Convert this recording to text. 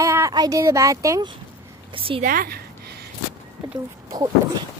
I did a bad thing. See that? But the port.